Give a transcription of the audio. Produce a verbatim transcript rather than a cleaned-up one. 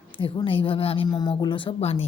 দেখুন, এইভাবে আমি মোমোগুলো সব বানিয়ে।